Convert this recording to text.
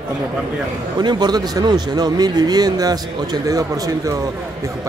Como pampeano. Bueno, importante ese anuncio, ¿no? 1000 viviendas, 82%